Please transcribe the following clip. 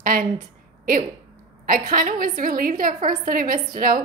And I kind of was relieved at first that I missed it out,